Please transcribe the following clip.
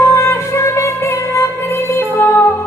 আসামেতে নকরি নিব।